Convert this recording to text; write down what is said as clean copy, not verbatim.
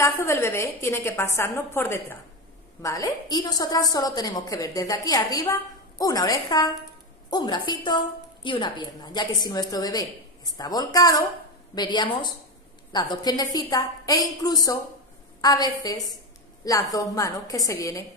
Brazo del bebé tiene que pasarnos por detrás, ¿vale? Y nosotras solo tenemos que ver desde aquí arriba una oreja, un bracito y una pierna, ya que si nuestro bebé está volcado, veríamos las dos piernecitas e incluso a veces las dos manos que se vienen.